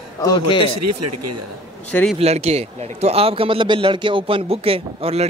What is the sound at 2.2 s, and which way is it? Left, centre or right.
A man's voice, centre.